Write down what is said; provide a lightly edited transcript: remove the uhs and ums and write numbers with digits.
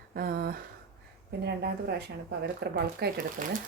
പിന്നെ രണ്ടാമത്തെ പ്രാവശ്യമാണ് ഇപ്പോൾ അവരത്ര ബൾക്കായിട്ട് എടുക്കുന്നത്.